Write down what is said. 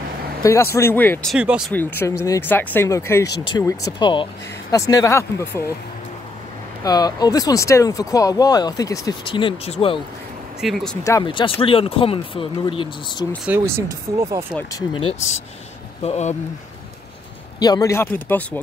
But that's really weird, two bus wheel trims in the exact same location 2 weeks apart. That's never happened before. Oh, this one's stayed on for quite a while. I think it's 15 inch as well. It's even got some damage. That's really uncommon for Meridians and Storms. They always seem to fall off after like 2 minutes. But yeah, I'm really happy with the bus one.